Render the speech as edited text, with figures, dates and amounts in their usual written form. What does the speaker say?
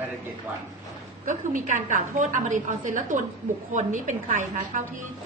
ายใน7 วัน ก็คือมีการกล่าวโทษอมรินทร์ออนเซ็นแล้วตัวบุคคลนี้เป็นใครคะเท่าที่